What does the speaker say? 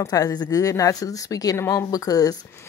Sometimes it's good not to speak in the moment because